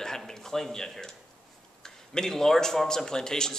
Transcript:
That hadn't been claimed yet here. Many large farms and plantations.